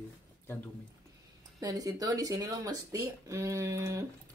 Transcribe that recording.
Cantumin. Nah, di situ di sini lo mesti.